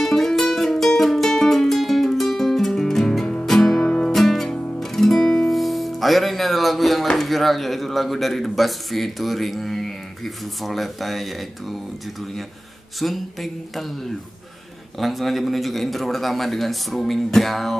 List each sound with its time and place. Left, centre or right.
0.0 s music: centre
3.8 s music: left
4.1 s music: centre
7.1 s speech: centre
13.0 s speech: centre